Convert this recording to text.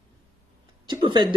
Tu peux faire.